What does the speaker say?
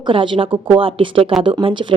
రాజు నాకు కో ఆర్టిస్టే కాదు, మంచి ఫ్రెండ్.